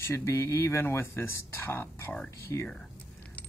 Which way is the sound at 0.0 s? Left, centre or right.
Left.